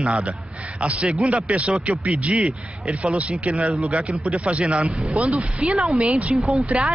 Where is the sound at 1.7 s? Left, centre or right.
Right.